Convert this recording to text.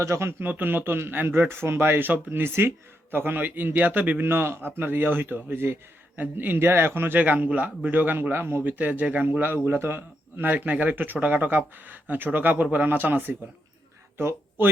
যখন নতুন নতুন অ্যান্ড্রয়েড ফোন বা এইসব নিছি, তখন ওই ইন্ডিয়াতে বিভিন্ন আপনার ইয়া হইতো, ওই যে ইন্ডিয়ার এখনও যে গানগুলা, ভিডিও গানগুলা, মুভিতে যে গানগুলা, ওগুলা তো নায়ক নায়িকার একটু ছোটোখাটো ছোটো কাপড় পরে নাচানাচি করে। তো ওই।